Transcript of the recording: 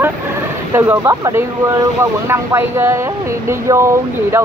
Từ Gò Vấp mà đi qua quận 5 quay ghê á, đi vô gì đâu.